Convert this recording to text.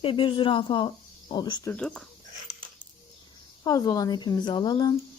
Ve bir zürafa oluşturduk. Fazla olan ipimizi alalım.